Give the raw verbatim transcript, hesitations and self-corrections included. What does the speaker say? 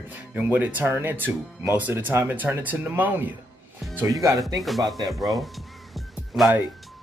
Then what it turned into? Most of the time it turned into pneumonia. So you gotta think about that, bro. Like,